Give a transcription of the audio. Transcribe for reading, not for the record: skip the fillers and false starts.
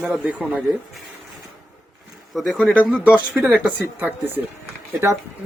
আপনারা দেখুন আগে। তো দেখুন, এটা কিন্তু 10 ফিটের একটা সিট থাকতেছে। এটা।